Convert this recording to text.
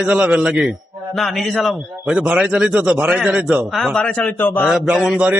চালাবেন নাকি? না, নিজে চালাবো। ওই তো ভাড়াই চালিত, তো ভাড়াই চালিত। হ্যাঁ, ভাড়ায় চালিত। হ্যাঁ, ব্রাহ্মণবাড়ি।